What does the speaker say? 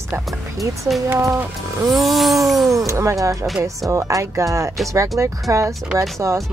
Got my pizza, y'all. Oh my gosh. Okay, so I got just regular crust, red sauce,